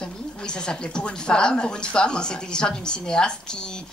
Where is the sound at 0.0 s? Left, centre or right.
Centre.